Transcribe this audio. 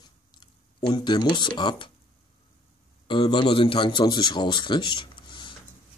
Und der muss ab, weil man den Tank sonst nicht rauskriegt.